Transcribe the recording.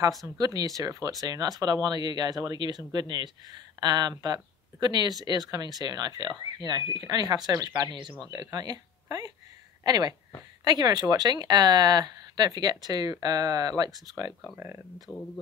Have some good news to report soon. That's what I want to do, guys. I want to give you some good news. But good news is coming soon, I feel. You know, you can only have so much bad news in one go, can't you? Can't you? Anyway, thank you very much for watching. Don't forget to like, subscribe, comment, all the good.